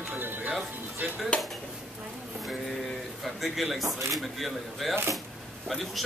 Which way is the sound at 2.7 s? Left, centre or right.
Centre.